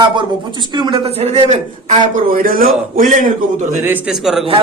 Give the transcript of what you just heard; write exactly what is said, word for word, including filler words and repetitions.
আয়া পড়বো পঁচিশ কিলোমিটার তো ছেড়ে দেবেন, আয়া পড়বো। এটা হলো ওই লাইনের কবুতর। রেস টেস করার।